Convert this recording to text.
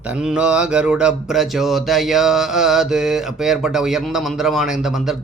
தன்னோ கருட பிரச்சோதயாத். அப்பேற்பட்ட உயர்ந்த மந்திரமான இந்த மந்திரத்தை.